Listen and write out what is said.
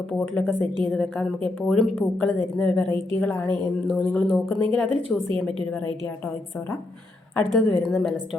പോട്ടിലൊക്കെ set ചെയ്ത് വെക്കാം. നമുക്ക് എപ്പോഴും പൂക്കൾ തരുന്ന വെറൈറ്റികളാണ് എന്ന് നിങ്ങൾ നോക്കുന്നെങ്കിൽ അതിൽ ചൂസ് ചെയ്യാൻ പറ്റിയൊരു വെറൈറ്റി ആട്ടോ ഇക്സോറ. അടുത്തത് വരുന്നത് മെലസ്റ്റോമ.